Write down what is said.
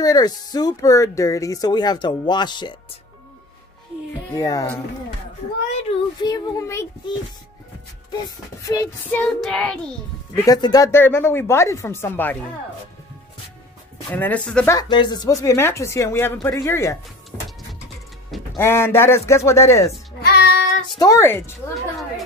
Refrigerator is super dirty, so we have to wash it. Yeah. Why do people make this fridge so dirty? Because it got dirty. Remember, we bought it from somebody. Oh. And then this is the back. There's supposed to be a mattress here, and we haven't put it here yet. And that is, guess what that is? Storage.